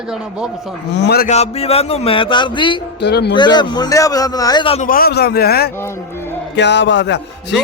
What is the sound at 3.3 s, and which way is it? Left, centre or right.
A man's voice, centre.